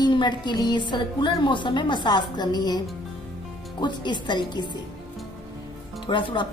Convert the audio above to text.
3 minute के लिए circular motion में मसाज करनी है, कुछ इस तरीके से। थोड़ा थोड़ा।